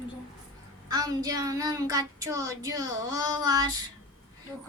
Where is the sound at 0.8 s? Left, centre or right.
Centre.